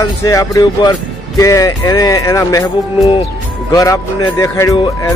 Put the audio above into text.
છે આપણી ઉપર કે એને એના મહેબૂબનું ઘર આપણને દેખાડ્યું.